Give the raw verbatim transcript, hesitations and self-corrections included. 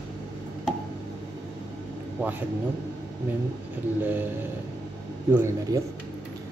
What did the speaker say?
واحد مل من urine المريض.